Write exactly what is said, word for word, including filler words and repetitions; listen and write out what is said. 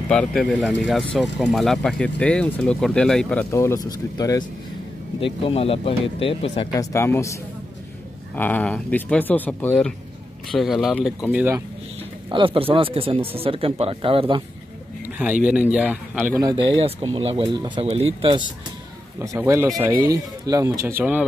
Parte del amigazo Comalapa G T, un saludo cordial ahí para todos los suscriptores de Comalapa G T. Pues acá estamos ah, dispuestos a poder regalarle comida a las personas que se nos acerquen para acá, ¿verdad? Ahí vienen ya algunas de ellas, como la abuel-, las abuelitas, los abuelos ahí, las muchachonas.